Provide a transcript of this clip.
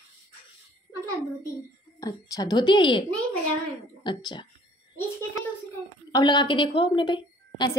मतलब धोती। अच्छा धोती है ये? नहीं, पजामा है मतलब। अच्छा इसके साथ। अब लगा के देखो अपने पे ऐसे।